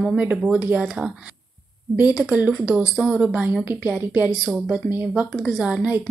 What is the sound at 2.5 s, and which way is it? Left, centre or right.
A woman's voice, centre.